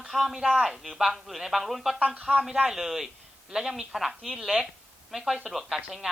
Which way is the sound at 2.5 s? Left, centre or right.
Centre.